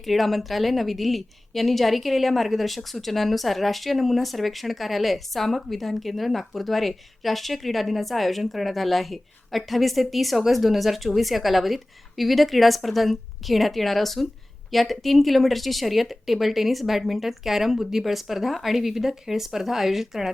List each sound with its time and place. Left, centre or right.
0.0 s a woman's voice: centre